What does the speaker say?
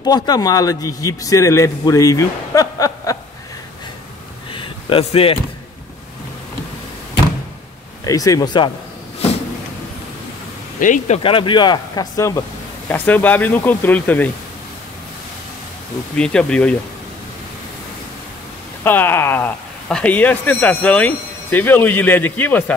Porta-mala de Jeep Serelepe por aí, viu? Tá certo. É isso aí, moçada. Eita, o cara abriu a caçamba. Caçamba abre no controle também. O cliente abriu aí, ó. Ah, aí é ostentação, hein? Você viu a luz de LED aqui, moçada?